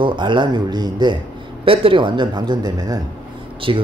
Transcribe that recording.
알람이 울리는데 배터리가 완전 방전되면은 지금.